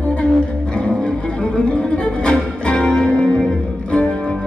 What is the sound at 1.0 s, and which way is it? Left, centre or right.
Music, centre.